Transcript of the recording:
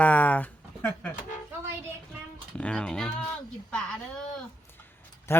ก็ไว้เด็กนำ อ้าว พี่น้องกินปลาเด้อ ทา